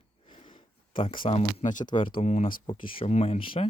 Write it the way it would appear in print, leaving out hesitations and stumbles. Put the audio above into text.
Так само на четвертому у нас поки що менше.